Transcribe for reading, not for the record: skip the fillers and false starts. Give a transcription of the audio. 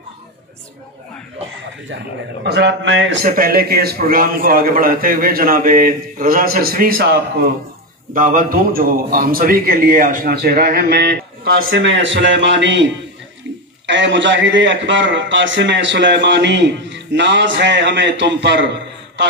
हज़रत, मैं इससे पहले कि इस प्रोग्राम को आगे बढ़ाते हुए जनाब रज़ा सिरसवी साहब को दावत दूं, जो हम सभी के लिए आशना चेहरा है, मैं कासिम सुलेमानी, ए मुजाहिद अकबर कासिम सुलेमानी, नाज है हमें तुम पर।